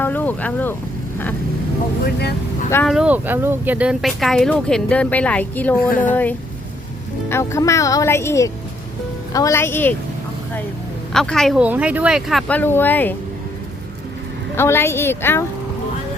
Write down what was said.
เอาลูกเอาลูกอ่ะ ขอบคุณนะ เอาลูกเอาลูกอย่าเดินไปไกลลูกเห็นเดินไปหลายกิโลเลย เอาข้าวเม่าเอาอะไรอีก เอาอะไรอีก เอาไข่ เอาไข่หงให้ด้วยค่ะป้ารวย เอาอะไรอีกเอา